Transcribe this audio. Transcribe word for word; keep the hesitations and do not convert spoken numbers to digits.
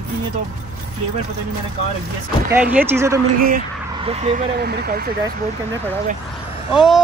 ये तो फ्लेवर पता नहीं मैंने कहाँ रख दिया। खैर ये चीज़ें तो मिल गई है, जो फ्लेवर है वो मेरे ख्याल से डैशबोर्ड के अंदर पड़ा हुआ है। ओ।